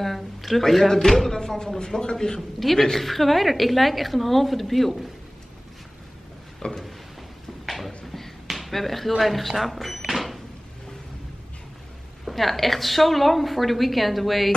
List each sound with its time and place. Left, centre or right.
0.0 s a man's voice: centre; by 2.4 s left
2.6 s a woman's voice: centre
6.6 s a man's voice: left
7.6 s a sound: centre
12.3 s a woman's voice: centre